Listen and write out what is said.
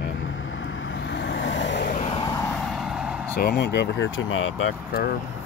And so I'm going to go over here to my back curb.